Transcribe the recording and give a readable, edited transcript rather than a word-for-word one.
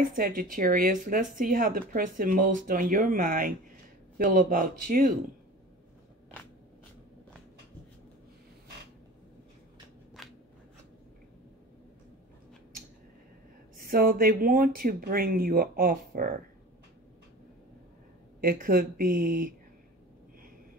Sagittarius, let's see how the person most on your mind feel about you. So they want to bring you an offer. It could be